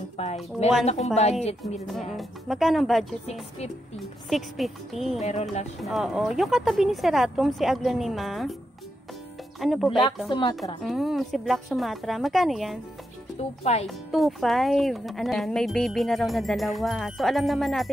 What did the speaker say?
5. Meron akong budget meal niya. Magkano ang budget niya? 650. 650. Pero lush na. Oo. Yung katabi ni Serratum, si Aglonema. Ano po ba Black ito? Sumatra. Si Black Sumatra. Magkano yan? 2.5. 2.5. Ano yan? May baby na raw na dalawa. So, alam naman natin.